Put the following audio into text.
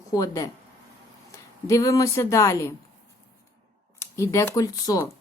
Уходить. Дивимося далі. Іде кольцо.